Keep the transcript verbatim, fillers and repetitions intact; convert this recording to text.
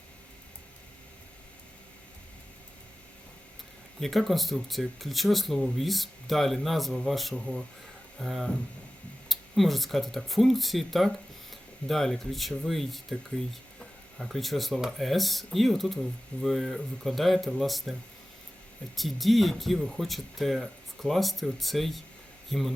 Яка конструкція? Ключове слово with, далі назва вашого, е, ну, можна сказати так, функції, так? Далі ключовий такий, ключове слово as, і отут ви, ви викладаєте, власне, ті дії, які ви хочете вкласти у цей іменник.